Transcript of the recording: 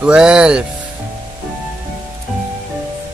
12.